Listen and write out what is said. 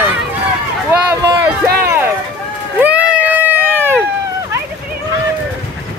One more time! Woo!